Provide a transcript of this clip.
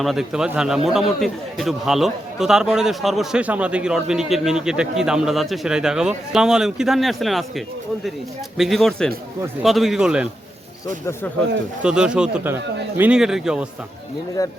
আমরা দেখতে পাচ্ছি ধানটা মোটামুটি একটু ভালো। তো তারপরে যে সর্বশেষ আমরা দেখি রড মিনিকেট, মিনিকেটটা কি দামটা যাচ্ছে সেটাই দেখাবো। আসসালামু আলাইকুম, কি ধান নিয়ে আসছিলেন আজকে? 29। বিক্রি করছেন? কত বিক্রি করলেন? 1470। 1470 টাকা। মিনিকেটের কি অবস্থা? মিনিকেট।